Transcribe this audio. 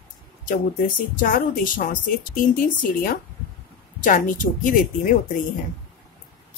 चबूतरे से चारों दिशाओं से तीन तीन सीढ़ियां चांदनी चौक की रेती में उतरी हैं।